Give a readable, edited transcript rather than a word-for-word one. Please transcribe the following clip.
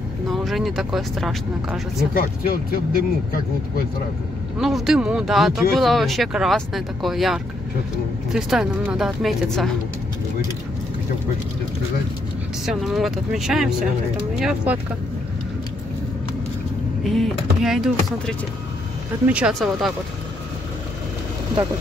Но уже не такое страшное, кажется. Ну как, все в дыму, как не такое страшное? Ну, в дыму, да, то было вообще красное такое, яркое. Ты стой, нам надо отметиться. Говорить, хотел кое-что тебе сказать. Все, ну мы вот отмечаемся. Это моя фотка. И я иду, смотрите, отмечаться вот так вот. Вот так вот.